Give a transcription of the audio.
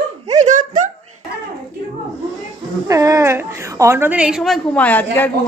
এই ধর তো। হ্যাঁ, অন্যদিন এই সময় ঘুমায়, আজকে আর।